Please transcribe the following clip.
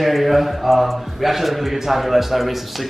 Area. We actually had a really good time here last night. We made some sick